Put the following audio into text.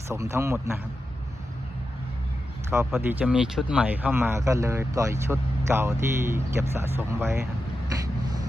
สมทั้งหมดนะครับ ก็พอดีจะมีชุดใหม่เข้ามาก็เลยปล่อยชุดเก่าที่เก็บสะสมไว้ครับ